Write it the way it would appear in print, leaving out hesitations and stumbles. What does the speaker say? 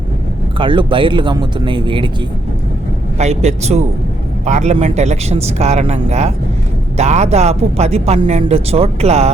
కళ్ళు బైర్లు గమ్ముతున్నాయి వేడికి. పైపెచ్చు పార్లమెంట్ ఎలక్షన్స్ కారణంగా దాదాపు 10-12 చోట్ల.